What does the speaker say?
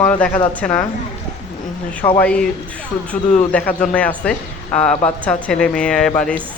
দেখা যাচ্ছে না, সবাই শুধু দেখার জন্যই আছে, বাচ্চা ছেলে মেয়ে বাড়ির।